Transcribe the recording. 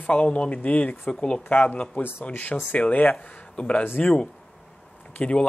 Falar o nome dele, que foi colocado na posição de chanceler do Brasil, aquele